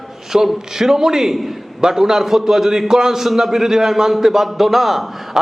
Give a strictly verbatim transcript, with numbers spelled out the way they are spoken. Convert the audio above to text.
Shiromani, but ওনার ফতোয়া যদি কোরআন সুন্নাহ বিরোধী হয় মানতে বাধ্য না।